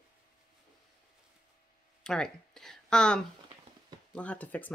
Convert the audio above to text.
All right. I'll have to fix my